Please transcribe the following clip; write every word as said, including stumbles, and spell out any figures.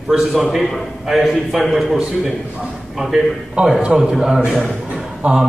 Versus on paper. I actually find it much more soothing on paper. Oh yeah, totally. I understand. Um,